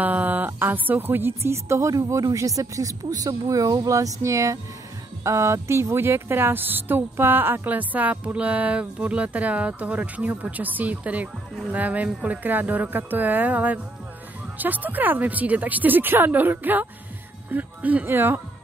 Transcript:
A jsou chodící z toho důvodu, že se přizpůsobují vlastně té vodě, která stoupá a klesá podle teda toho ročního počasí, tedy nevím, kolikrát do roka to je, ale častokrát mi přijde tak čtyřikrát do roka. Jo.